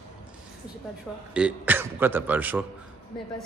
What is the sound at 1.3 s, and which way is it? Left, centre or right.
Speech, centre.